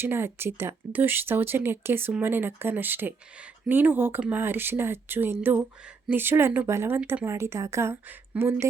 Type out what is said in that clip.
ಹಚ್ಚಿದ್ದ. ದುಷ್ ಸೌಜನ್ಯಕ್ಕೆ ಸುಮ್ಮನೆ ನಕ್ಕನಷ್ಟೆ. ನೀನು ಹೋಗಮ್ಮ, ಅರಿಶಿನ ಹಚ್ಚು ಎಂದು ನಿಶುಳನ್ನು ಬಲವಂತ ಮಾಡಿದಾಗ ಮುಂದೆ.